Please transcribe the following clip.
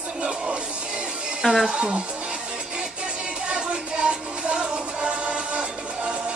Oh, that was cool.